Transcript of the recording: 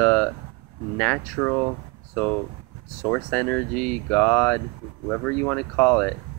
The natural, so source energy, God, whoever you want to call it,